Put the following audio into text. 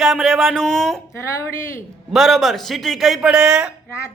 ગામ રહેવાનું? ધરવડી. બરોબર. સિટી કઈ પડે?